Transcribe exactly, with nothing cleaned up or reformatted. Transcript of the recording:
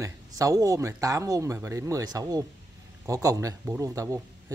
Này, sáu ôm này, tám ôm này và đến mười sáu ôm. Có cổng này, bốn ôm, tám ôm.